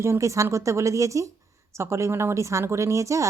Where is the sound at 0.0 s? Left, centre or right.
Right.